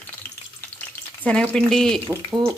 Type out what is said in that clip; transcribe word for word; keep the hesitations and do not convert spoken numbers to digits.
శనగపిండి, ఉప్పు.